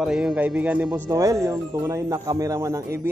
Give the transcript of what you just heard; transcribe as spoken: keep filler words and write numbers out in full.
Yung kaibigan ni Boss Noel, yung tunay na cameraman ng A B.